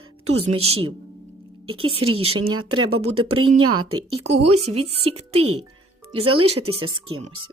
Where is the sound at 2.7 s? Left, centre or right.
Right.